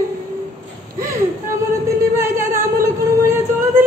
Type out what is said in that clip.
ଆମର ତିନି ଭାଇ ଯାକ ରାମ ଲକ୍ଷ୍ମଣ ଭଳିଆ ଚଳୁଥିଲେ।